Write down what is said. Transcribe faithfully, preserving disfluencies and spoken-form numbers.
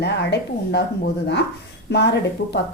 அடைப்பு உண்டாகும் போது தான் மாரடைப்பு, பக்க.